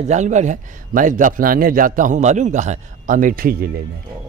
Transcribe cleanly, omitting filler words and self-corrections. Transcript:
जानवर है। मैं दफनाने जाता हूँ, मालूम कहाँ है? अमेठी जिले में।